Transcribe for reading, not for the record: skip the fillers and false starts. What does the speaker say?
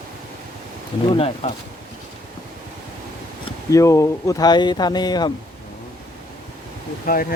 อยู่ไหนครับ อยู่อุทัยธานีครับ อุทัย